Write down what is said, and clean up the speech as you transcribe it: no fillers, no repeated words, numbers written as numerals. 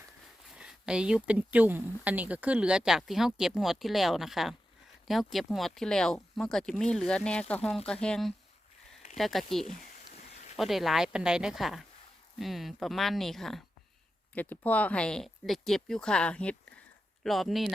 อยู่เป็นจุ่ม อันนี้ก็คือเหลือจากที่เฮาเก็บงวดที่แล้วนะคะ ที่เฮาเก็บงวดที่แล้ว มันก็จะมีเหลือแน่กระห้องกระแห้ง แต่กะจิบ่ได้หลายปานใดเด้อค่ะ ประมาณนี้ค่ะ ก็จะพอให้ได้เก็บอยู่ค่ะ เห็ดรอบนี้